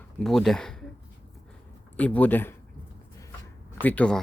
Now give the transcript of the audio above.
Буде і буде квітувати.